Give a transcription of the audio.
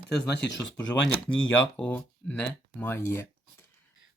Це значить, що споживання ніякого немає.